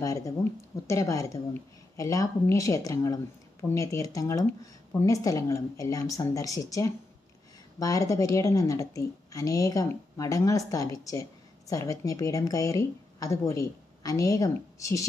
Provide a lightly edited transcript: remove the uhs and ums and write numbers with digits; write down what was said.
ഭാരതവും ഉത്തരഭാരതവും എല്ലാ പുണ്യക്ഷേത്രങ്ങളും പുണ്യതീർത്ഥങ്ങളും പുണ്യസ്ഥലങ്ങളും എല്ലാം സന്ദർശിച്ച് ഭാരതപര്യടനം നടത്തി അനേകം മഠങ്ങൾ സ്ഥാപിച്ച് സർവജ്ഞപീഠം കയറി അതുപോലെ അനേകം ശിഷ്യ.